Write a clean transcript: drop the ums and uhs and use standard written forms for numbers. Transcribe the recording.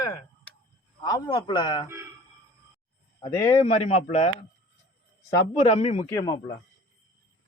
ஆமா மாப்பிள, அதே மாதிரி மாப்பிள, சப்பு ரம்மி முக்கியம் மாப்பிள.